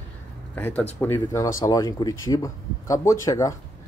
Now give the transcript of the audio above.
A carreta está disponível aqui na nossa loja em Curitiba. Acabou de chegar.